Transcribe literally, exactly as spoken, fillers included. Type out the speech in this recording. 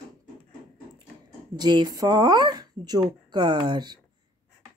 J for joker.